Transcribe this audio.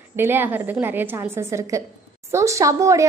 Delay ஆகிறதுக்கு நிறைய chances இருக்குது. ஸோ ஷபுவோடைய